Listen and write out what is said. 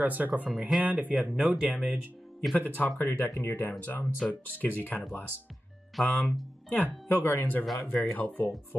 Circle from your hand. If you have no damage, you put the top card of your deck into your damage zone, so it just gives you Counterblast. Yeah, Hill Guardians are very helpful.